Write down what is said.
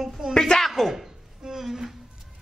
Pitako.